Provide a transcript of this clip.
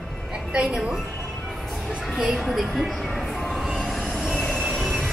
একটাই নেব, খেয়ে একটু দেখি।